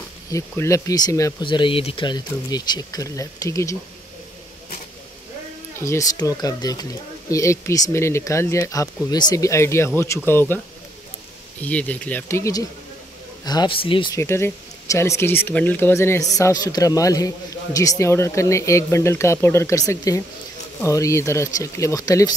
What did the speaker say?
ये खुला पीस है, मैं आपको ज़रा ये दिखा देता हूँ, ये चेक कर लें, ठीक है जी। ये स्टॉक आप देख लें, ये एक पीस मैंने निकाल दिया, आपको वैसे भी आइडिया हो चुका होगा। ये देख लें आप, ठीक है जी। Half sleeve sweater है, 40 kg इसके बंडल का वज़न है, साफ़ सुथरा माल है। जिसने ऑर्डर करने एक बंडल का आप ऑर्डर कर सकते हैं। और ये ज़रा चेक लें, मुख्तलिफ।